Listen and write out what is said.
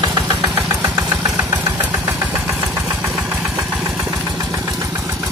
(no speech)